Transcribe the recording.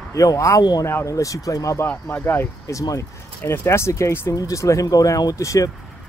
Yo, I want out unless you play my guy his money. And if that's the case, then you just let him go down with the ship.